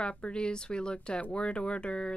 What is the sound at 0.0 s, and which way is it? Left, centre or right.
A woman's voice, left.